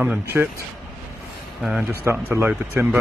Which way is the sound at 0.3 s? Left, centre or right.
Right.